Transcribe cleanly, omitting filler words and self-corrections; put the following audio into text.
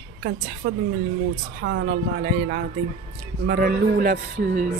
كنتحفظ من الموت، سبحان الله العلي العظيم. المرة الأولى في.